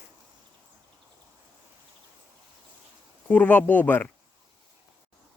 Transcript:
Курва бобер.